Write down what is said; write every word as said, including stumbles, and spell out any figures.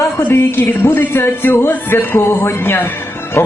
Заходи, які відбудуться цього святкового дня.